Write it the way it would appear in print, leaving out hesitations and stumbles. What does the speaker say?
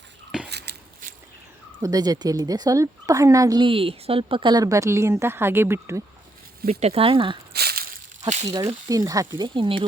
ಉದ್ದ ಜೊತೆಯಲ್ಲಿದೆ. ಸ್ವಲ್ಪ ಹಣ್ಣಾಗಲಿ, ಸ್ವಲ್ಪ ಕಲರ್ ಬರಲಿ ಅಂತ ಹಾಗೆ ಬಿಟ್ವಿ. ಬಿಟ್ಟ ಕಾರಣ ಹಕ್ಕಿಗಳು ತಿಂದು ಹಾಕಿದೆ. ಇನ್ನಿರು.